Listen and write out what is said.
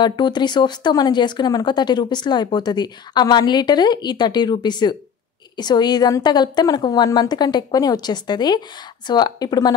2-3 సోప్స్తో మనం చేసుకున్నాం అనుకో 30 రూపీస్లో అయిపోతుంది. ఆ 1 లీటర్ ఈ 30 రూపీస్. సో ఇదంతా కలిపితే మనకు 1 మంత్ కంటే ఎక్కువనే వచ్చేస్తుంది. సో ఇప్పుడు మనం